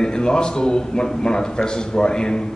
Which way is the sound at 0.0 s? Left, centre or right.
Centre.